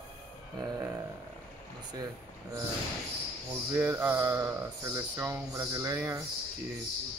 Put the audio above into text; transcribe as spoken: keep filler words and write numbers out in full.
Eh, no sé, eh, volver a seleção brasileira que.